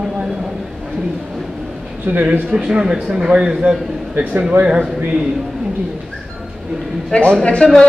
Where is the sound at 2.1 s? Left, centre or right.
Right.